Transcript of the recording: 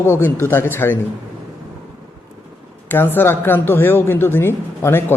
কিন্তু তাকে ছাড়েনি। ক্যান্সার আক্রান্ত হয়েও কিন্তু তিনি অনেক।